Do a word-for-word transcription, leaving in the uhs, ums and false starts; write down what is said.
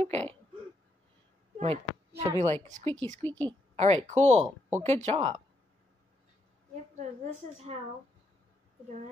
Okay. Might, she'll be like, squeaky, squeaky. All right, cool. Well, good job. Yep, so this is how the donut.